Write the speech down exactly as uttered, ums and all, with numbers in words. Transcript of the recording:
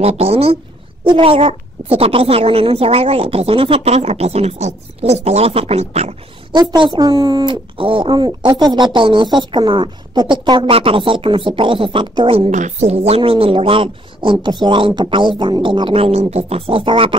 V P N y luego, si te aparece algún anuncio o algo, le presionas atrás o presionas X. Listo, ya va a estar conectado. Esto es un, eh, un, esto es V P N, esto es como tu TikTok va a aparecer como si puedes estar tú en Brasil, ya no en el lugar, en tu ciudad, en tu país donde normalmente estás. Esto va a